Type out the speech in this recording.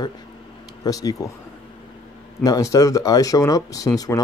Press equal. Now instead of the I showing up, since we're not